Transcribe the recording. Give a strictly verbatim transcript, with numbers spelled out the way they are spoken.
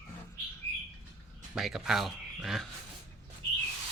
ใบกะเพรานะ